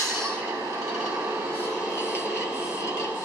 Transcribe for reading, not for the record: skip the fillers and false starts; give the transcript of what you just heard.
(no speech)